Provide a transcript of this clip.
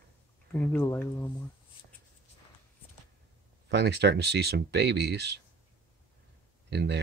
Bring him to the light a little more. Finally starting to see some babies in there.